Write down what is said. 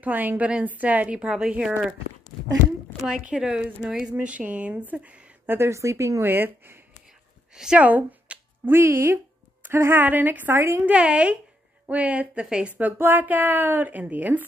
Playing, but instead you probably hear my kiddos' noise machines that they're sleeping with. So we have had an exciting day with the Facebook blackout and the